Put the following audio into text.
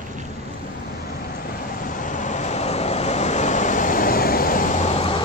(no speech)